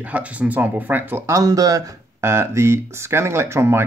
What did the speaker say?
Hutchison sample fractal under the scanning electron